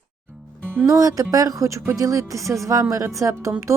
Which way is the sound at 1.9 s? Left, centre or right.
Right.